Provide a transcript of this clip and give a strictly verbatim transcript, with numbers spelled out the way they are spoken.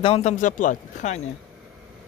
Когда он там заплатит? Ханя.